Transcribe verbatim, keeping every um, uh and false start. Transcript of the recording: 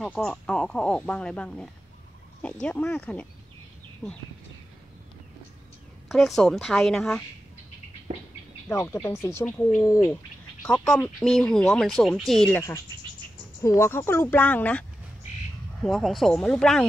เขาก็เอาเอาเขาออกบ้างอะไรบ้างเนี่ย เนี่ยเยอะมากค่ะเนี่ย เขาเรียกโสมไทยนะคะ ดอกจะเป็นสีชมพูเขาก็มีหัวเหมือนโสมจีนแหละค่ะ หัวเขาก็รูปร่างนะ หัวของโสมรูปร่าง